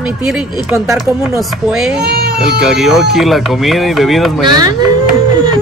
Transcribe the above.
Transmitir y contar cómo nos fue. El karaoke, la comida y bebidas mañana.